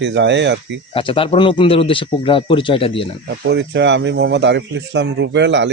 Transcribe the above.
যায় আর কি। আচ্ছা, তারপরে নতুনদের উদ্দেশ্যে পরিচয়টা দিয়ে নেন। পরিচয়, আমি মোহাম্মদ আরিফুল ইসলাম রুবেল, আলী।